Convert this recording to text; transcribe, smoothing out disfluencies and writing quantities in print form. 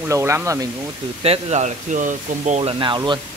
Lâu lắm rồi mình cũng từ Tết đến giờ là chưa combo lần nào luôn.